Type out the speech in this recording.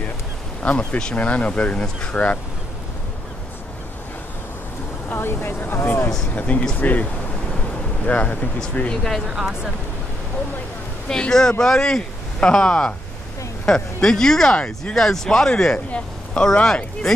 I'm a fisherman. I know better than this crap. Oh, you guys are awesome. I think he's free. Yeah, I think he's free. You guys are awesome. Oh my God. You're good, buddy. Haha. Thank you guys. You guys spotted it. Yeah. All right. Thank